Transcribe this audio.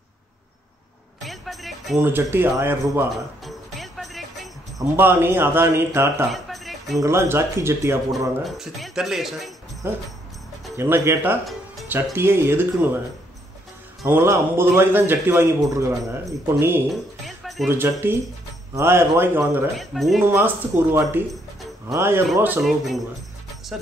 3 ஜட்டி 1000 ரூபா. அம்பானி, அதானி, டாட்டா இவங்கெல்லாம் ஜாக்கி ஜட்டியாக போடுறாங்க. தெரியலையே சார். என்ன கேட்டால் சட்டியே எதுக்குன்னு. அவங்கெல்லாம் 50 ரூபாய்க்கு தான் ஜட்டி வாங்கி போட்டிருக்கிறாங்க. இப்போ நீ ஒரு ஜட்டி 1000 ரூபாய்க்கு வாங்குற, 3 மாதத்துக்கு ஒரு வாட்டி 1000 ரூபா செலவு பண்ணுவேன். சார்.